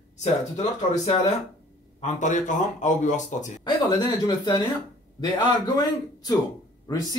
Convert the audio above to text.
ستتلقى رسالة عن طريقهم أو بواسطتهم. أيضا لدينا الجملة الثانية، they are going to receive.